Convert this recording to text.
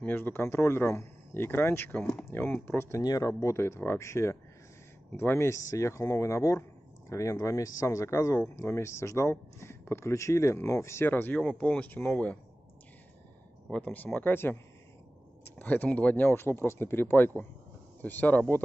Между контроллером и экранчиком, и он просто не работает вообще. 2 месяца ехал новый набор. Клиент 2 месяца сам заказывал, 2 месяца ждал. Подключили, но все разъемы полностью новые в этом самокате. Поэтому 2 дня ушло просто на перепайку. То есть вся работа.